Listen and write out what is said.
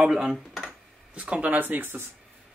Kabel an. Das kommt dann als nächstes.